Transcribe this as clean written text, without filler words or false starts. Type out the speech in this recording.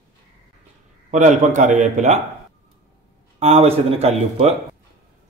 ഒരല്പം കറിവേപ്പില, ആവശ്യത്തിന് കല്ലുപ്പ്.